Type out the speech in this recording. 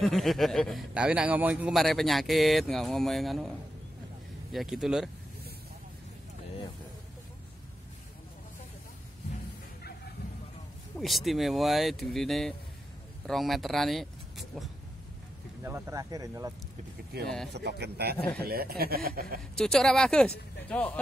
Tapi nak ngomong iku kemarin penyakit, ngomong ngono. Ya gitu, Lur. Istimewa durine 2 meteran iki. Wah. Nyelot terakhir ya, nyelot gede-gede stok entek golek. Cucuk ra, Pak Agus? Cucuk.